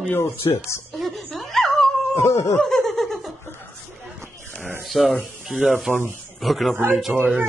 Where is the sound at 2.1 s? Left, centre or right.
Left.